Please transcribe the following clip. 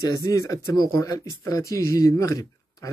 تعزيز التموقع الاستراتيجي للمغرب.